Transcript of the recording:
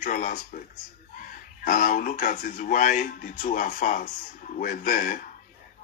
Aspect. And I will look at it why the two Alfas were there.